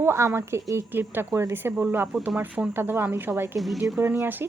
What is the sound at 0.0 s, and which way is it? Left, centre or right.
Speech, right.